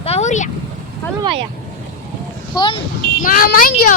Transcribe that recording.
બાહુરિયા હલવાયા. Phone માં માંગ્યો.